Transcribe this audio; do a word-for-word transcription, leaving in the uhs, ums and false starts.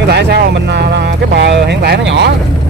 Tại sao mình cái bờ hiện tại nó nhỏ?